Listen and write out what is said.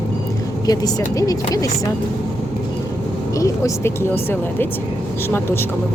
59,50. І ось такий оселедець шматочками.